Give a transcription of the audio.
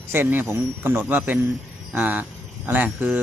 เส้นเนี่ยผมกำหนดว่าเป็น อะไรคือ